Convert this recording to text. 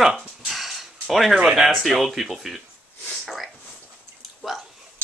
I want to hear about nasty old people feet. All right. Well.